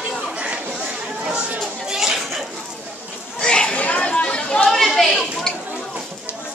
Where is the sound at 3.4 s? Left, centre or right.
Centre.